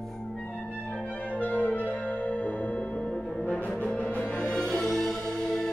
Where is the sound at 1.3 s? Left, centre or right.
Left.